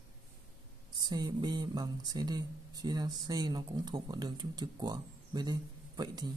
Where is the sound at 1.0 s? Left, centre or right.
Centre.